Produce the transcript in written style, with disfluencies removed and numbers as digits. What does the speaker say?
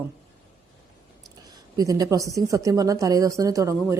അപ്പോൾ ഇതിന്റെ പ്രോസസ്സിങ് സത്യം പറഞ്ഞാൽ തലേ ദിവസം തന്നെ തുടങ്ങും. ഒരു